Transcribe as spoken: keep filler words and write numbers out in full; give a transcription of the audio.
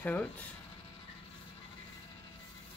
Coat.